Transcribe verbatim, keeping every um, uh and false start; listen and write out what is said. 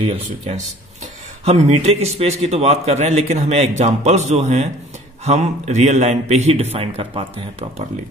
Real sequence. हम metric space की तो बात कर रहे हैं, लेकिन हमें एग्जाम्पल्स जो हैं हम रियल लाइन पे ही डिफाइन कर पाते हैं प्रॉपरली।